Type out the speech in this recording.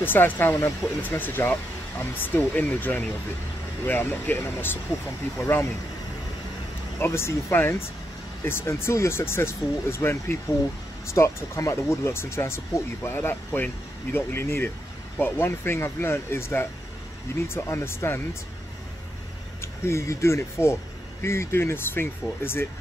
Precise time when I'm putting this message out, I'm still in the journey of it, where I'm not getting that much support from people around me. Obviously, you find it's until you're successful is when people start to come out the woodworks and try and support you. But at that point, you don't really need it. But one thing I've learned is that you need to understand who you're doing it for. Who you're doing this thing for? Is it